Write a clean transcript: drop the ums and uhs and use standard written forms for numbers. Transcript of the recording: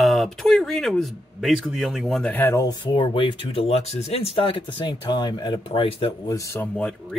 Toyarina was basically the only one that had all 4 Wave 2 Deluxes in stock at the same time at a price that was somewhat